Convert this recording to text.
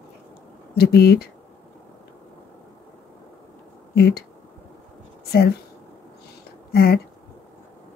Repeat it self at.